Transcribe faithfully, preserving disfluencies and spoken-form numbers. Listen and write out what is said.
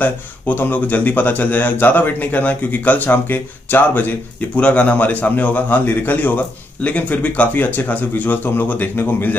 है वो तो हम लोग को जल्दी पता चल जाएगा। ज्यादा वेट नहीं करना है क्योंकि कल शाम के चार बजे ये पूरा गाना हमारे सामने होगा। हाँ, लिरिकल ही होगा, लेकिन फिर भी काफी अच्छे खासे विजुअल्स तो हम लोग को देखने को मिल जाएंगे।